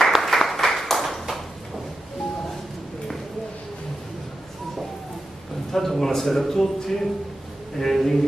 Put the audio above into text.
Intanto buonasera a tutti.